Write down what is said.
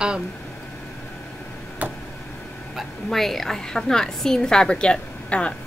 I have not seen the fabric yet.